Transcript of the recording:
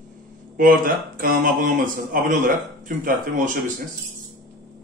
Bu arada kanalıma abone olmadıysanız abone olarak tüm tariflerime ulaşabilirsiniz.